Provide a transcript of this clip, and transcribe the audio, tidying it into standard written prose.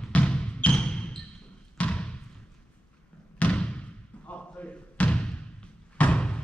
好，可以。